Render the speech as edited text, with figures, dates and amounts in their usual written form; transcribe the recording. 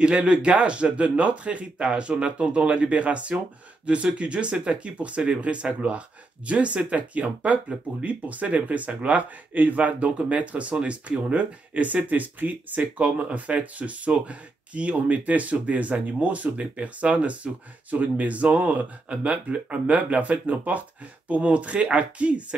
Il est le gage de notre héritage en attendant la libération de ce que Dieu s'est acquis pour célébrer sa gloire. Dieu s'est acquis un peuple pour lui, pour célébrer sa gloire, et il va donc mettre son esprit en eux. Et cet esprit, c'est comme en fait ce sceau qui on mettait sur des animaux, sur des personnes, sur une maison, un meuble, en fait, n'importe, pour montrer à qui.